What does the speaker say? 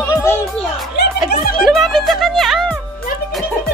Thank you. Lumapit sa kanya ah!